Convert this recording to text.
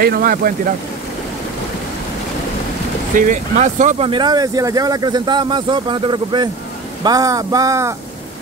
Ahí nomás se pueden tirar. Si ve, más sopa, mira, ve, si la lleva la acrecentada, más sopa, no te preocupes. Va.